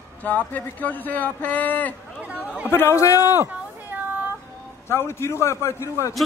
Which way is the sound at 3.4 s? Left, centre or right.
Right.